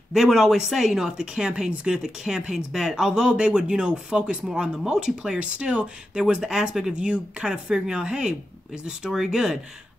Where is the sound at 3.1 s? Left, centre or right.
Right.